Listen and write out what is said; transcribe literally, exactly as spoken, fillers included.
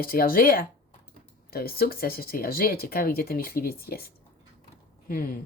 Jeszcze ja żyję. To jest sukces, jeszcze ja żyję. Ciekawe, gdzie ten myśliwiec jest. Hmm.